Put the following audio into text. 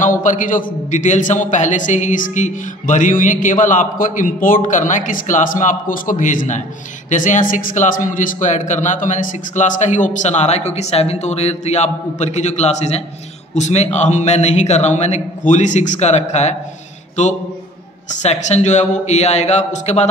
ऊपर की जो डिटेल्स हैं वो पहले से ही इसकी भरी हुई हैं, केवल आपको इंपोर्ट करना है किस क्लास में आपको उसको भेजना है। जैसे यहाँ 6 क्लास में मुझे इसको ऐड करना है तो मैंने 6 क्लास का ही ऑप्शन आ रहा है, क्योंकि 7th और 8th या ऊपर की जो क्लासेज हैं उसमें मैं नहीं कर रहा हूँ, मैंने खोली 6 का रखा है। तो सेक्शन जो है वो ए आएगा। उसके बाद।